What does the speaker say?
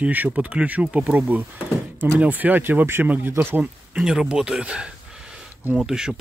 Еще подключу, попробую. У меня в Фиате вообще магнитофон не работает. Вот еще.